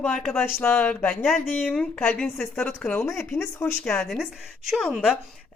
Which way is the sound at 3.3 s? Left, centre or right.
Left.